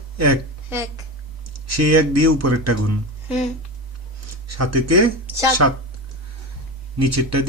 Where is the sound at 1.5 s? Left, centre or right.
Right.